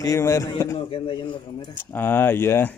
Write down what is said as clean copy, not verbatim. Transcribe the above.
Aquí mero. Que anda allá en la ramera. Ah, ya.